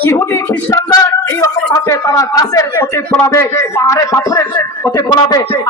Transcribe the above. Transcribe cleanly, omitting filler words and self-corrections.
ইহুদি খ্রিস্টানরা এইরকম ভাবে তারা গাছের পথে পলাবে, পাহাড়ে পাথরের পথে পলাবে।